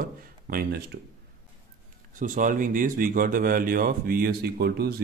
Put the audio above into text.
Minus 2. So solving this, we got the value of Vs equal to